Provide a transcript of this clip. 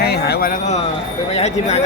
ให้หายไวแล้วก็เป็นกำลังใจให้ทีมงาน。